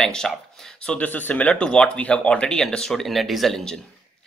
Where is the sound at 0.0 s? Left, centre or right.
Centre.